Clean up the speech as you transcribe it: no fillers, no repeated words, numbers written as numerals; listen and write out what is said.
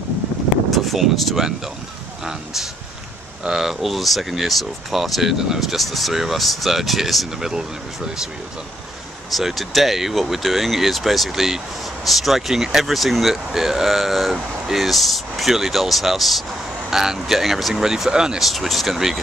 Performance to end on, and all of the second years sort of parted, and there was just the three of us third years in the middle, and it was really sweet of them. So today what we're doing is basically striking everything that is purely Doll's House and getting everything ready for Ernest, which is going to be